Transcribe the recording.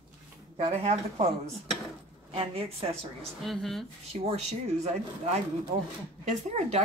Gotta have the clothes and the accessories. Mm-hmm. She wore shoes. Oh, is there a duck?